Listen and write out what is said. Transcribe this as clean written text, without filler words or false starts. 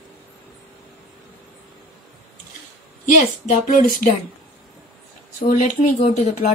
Yes, the upload is done. So let me go to the plot.